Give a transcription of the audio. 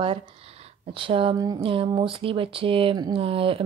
अच्छा, मोस्टली बच्चे।